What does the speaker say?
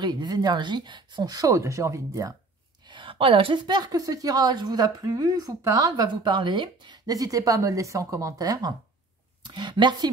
Les énergies sont chaudes, j'ai envie de dire. Voilà, j'espère que ce tirage vous a plu, vous parle, va vous parler. N'hésitez pas à me le laisser en commentaire. Merci.